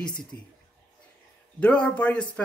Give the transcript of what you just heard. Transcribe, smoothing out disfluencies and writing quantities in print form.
Obesity. There are various